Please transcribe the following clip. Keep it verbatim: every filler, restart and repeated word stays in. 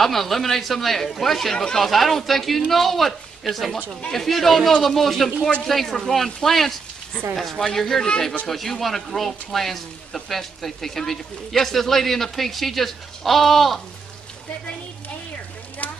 I'm gonna eliminate some of that question because I don't think you know what is the mo- if you don't know the most important thing for growing plants, that's why you're here today, because you want to grow plants the best that they can be. Yes, this lady in the pink, she just all. They, they need air. They need